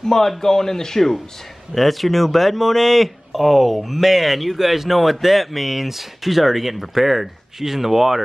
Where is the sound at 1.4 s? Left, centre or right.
Centre.